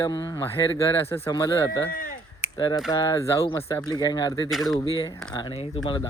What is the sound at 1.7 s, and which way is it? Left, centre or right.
Speech, left.